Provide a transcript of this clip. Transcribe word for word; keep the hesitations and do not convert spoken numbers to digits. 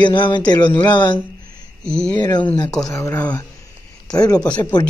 Nuevamente lo anulaban y era una cosa brava. Entonces lo pasé por